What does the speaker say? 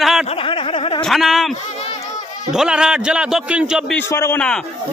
থানা ঢোলারহাট, জেলা দক্ষিণ 24 পরগনা।